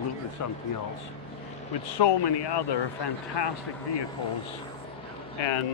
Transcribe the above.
Absolutely something else, with so many other fantastic vehicles and